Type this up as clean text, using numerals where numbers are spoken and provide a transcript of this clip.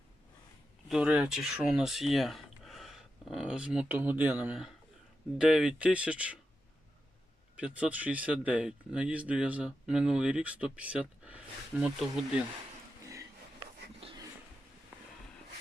До речі, що у нас є з мотогодинами? 9569. Наїздив я за минулий рік 150 мотогодин.